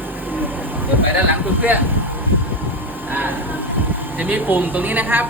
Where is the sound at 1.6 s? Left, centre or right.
Right.